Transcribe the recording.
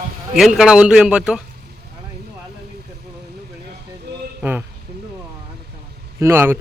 ಏನು ಕಣ 1.80? ಅಣ್ಣ, ಇನ್ನೂ ಹಾಲಲ್ಲಿ ಕರ್ಗಳು, ಇನ್ನೂ ಬೆಳೆಯೋ ಸ್ಟೇಜು. ಇನ್ನೂ ಆಗುತ್ತೆ ಅಣ್ಣ. ಇನ್ನೂ ಆಗುತ್ತೆ.